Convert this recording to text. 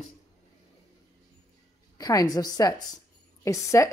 Kinds of sets. A set